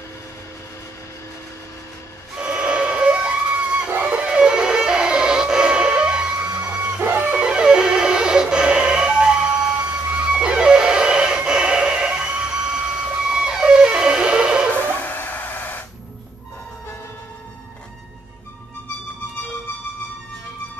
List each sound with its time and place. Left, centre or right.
2.3 s a sound: centre
3.9 s music: centre
14.7 s music: left